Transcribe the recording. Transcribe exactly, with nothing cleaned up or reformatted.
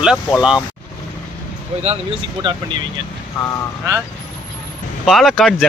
போகலாம். இதான் அந்த மியூசிக் போட்டு ஆட் பண்ணிடுவீங்க. பாலக்காடு.